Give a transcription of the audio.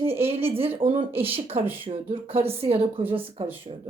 Evlidir, onun eşi karışıyordur. Karısı ya da kocası karışıyordur.